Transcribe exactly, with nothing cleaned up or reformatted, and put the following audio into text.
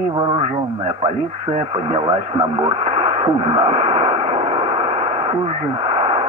И вооруженная полиция поднялась на борт судна. Позже.